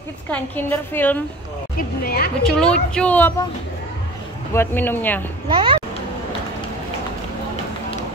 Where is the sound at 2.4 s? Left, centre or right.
Centre.